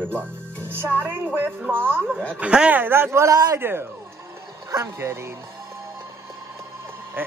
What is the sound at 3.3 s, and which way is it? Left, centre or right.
Speech, right.